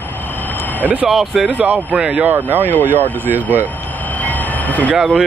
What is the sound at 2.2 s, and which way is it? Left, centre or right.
Speech, right.